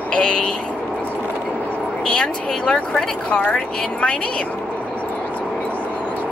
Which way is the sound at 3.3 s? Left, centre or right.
Left.